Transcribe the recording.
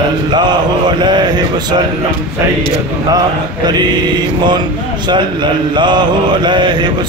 अल्लाहु अलैहि वसल्लम सय्यदुना करीमुन सल्लल्लाहु अलैहि।